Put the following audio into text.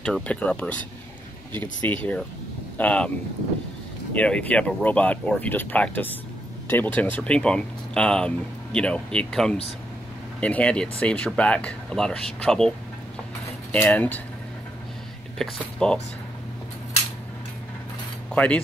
Pickruppers. As you can see here, you know, if you have a robot or if you just practice table tennis or ping pong, you know, it comes in handy. It saves your back a lot of trouble, and it picks up the balls quite easy.